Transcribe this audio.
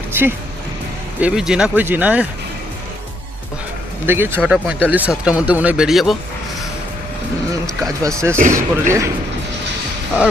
ছি, ये भी जीना कोई जीना है। দেখি 6:45 7টার মধ্যে মনে হয় বেরিয়ে যাবো, কাজ বাজ শেষ করে দিয়ে। আর।